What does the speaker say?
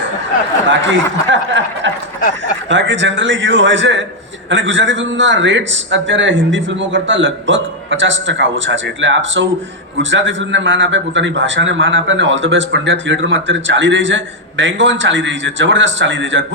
બાકી જનરલી કેવું હોય છે અને ગુજરાતી ફિલ્મના રેટ્સ અત્યારે હિન્દી ફિલ્મો કરતાં લગભગ 50% ઓછા છે. એટલે આપ સૌ ગુજરાતી ફિલ્મને માન આપે, પોતાની ભાષાને માન આપે અને all the best. Pandya થિયેટરમાં અત્યારે ચાલી રહી છે, બેંગોન ચાલી રહી છે, જબરદસ્ત ચાલી રહી છે, અદ્ભુત.